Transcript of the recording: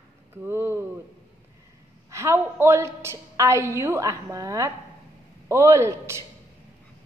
Good. How old are you, Ahmad? Old.